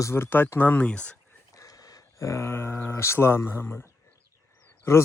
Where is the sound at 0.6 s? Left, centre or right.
Left.